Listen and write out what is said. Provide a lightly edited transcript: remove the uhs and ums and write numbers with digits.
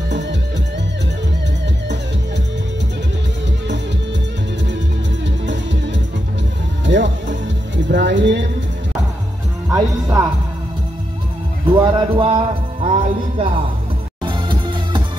Ayo, Ibrahim, Aisyah, juara 2 Alika.